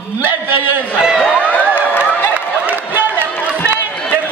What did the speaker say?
Merveilleuse. Écoute bien les conseils.